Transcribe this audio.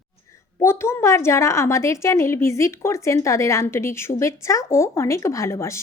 প্রথমবার যারা আমাদের চ্যানেল ভিজিট করছেন তাদের আন্তরিক শুভেচ্ছা ও অনেক ভালোবাসা।